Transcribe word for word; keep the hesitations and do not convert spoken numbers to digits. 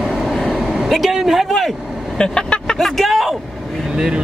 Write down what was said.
They're getting headway. Let's go. We literally.